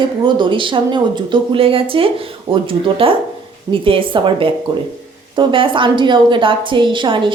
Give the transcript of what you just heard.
পুরো দড়ির সামনে ও জুতো খুলে গেছে, ও জুতোটা নিতে এসছে আবার ব্যাক করে। তো ব্যাস আন্টিরা ওকে ডাকছে, ঈশান।